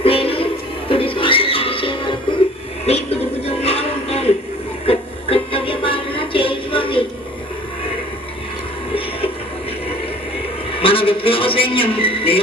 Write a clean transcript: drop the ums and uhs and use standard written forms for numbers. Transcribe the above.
నేను తుది శ్వాస విడిచే వరకు నీ కుడిభుజంలా ఉంటాను. కర్తవ్య పాలన చేయు స్వామి. మన విప్లవ సైన్యం.